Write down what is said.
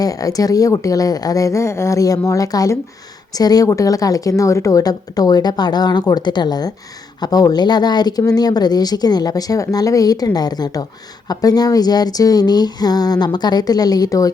ചെറിയ കുട്ടികൾ, അതായത് റിയമോളെക്കാളും ചെറിയ കുട്ടികൾ കളിക്കുന്ന ഒരു ടോയുടെ പടമാണ് കൊടുത്തിട്ടുള്ളത്. അപ്പോൾ ഉള്ളിൽ അതായിരിക്കുമെന്ന് ഞാൻ പ്രതീക്ഷിക്കുന്നില്ല. പക്ഷേ നല്ല വെയിറ്റ് ഉണ്ടായിരുന്നു കേട്ടോ. അപ്പം ഞാൻ വിചാരിച്ചു ഇനി നമുക്കറിയത്തില്ലല്ലോ ഈ ടോയ്ക്ക്.